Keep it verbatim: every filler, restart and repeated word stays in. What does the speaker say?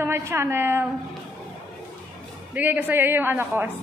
To my channel. Bigay ko sa'yo yung ano ko,